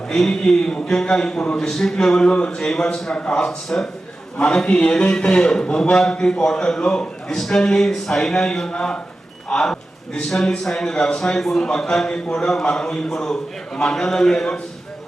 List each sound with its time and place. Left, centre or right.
0.1 s a man's voice: centre